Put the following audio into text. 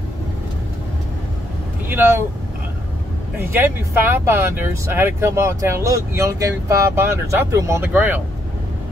You know, he gave me 5 binders. I had to come out of town. Look, he only gave me 5 binders. I threw them on the ground.